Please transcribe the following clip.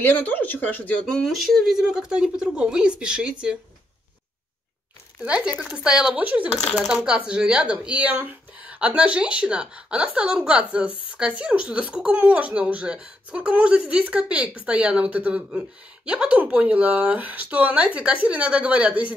Лена тоже очень хорошо делает, но мужчины, видимо, как-то они по-другому. Вы не спешите. Знаете, я как-то стояла в очереди вот сюда, там касса же рядом, и одна женщина, она стала ругаться с кассиром, что да сколько можно уже, сколько можно эти 10 копеек постоянно вот это. Я потом поняла, что, знаете, кассиры иногда говорят, если